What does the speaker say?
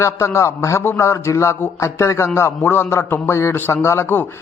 వ్యాప్తంగా మహబూబ్ నగర్ జిల్లాకు అత్యధికంగా 397 సంఘాలకు.